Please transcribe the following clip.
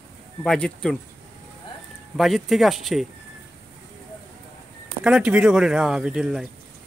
বাজিতুন, বাজিত থেকে আসছে। কেন একটি ভিডিও করে, হ্যাঁ ভিডিও লাই।